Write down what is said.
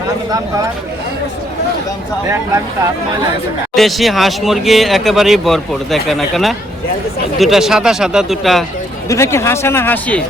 দেশি হাঁস মুরগি একেবারেই ভরপুর। দেখেন এখানে দুটা সাদা সাদা, দুটা কি হাসা না হাসি?